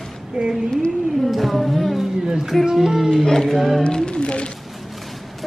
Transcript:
Qué lindo. Mira, chichita.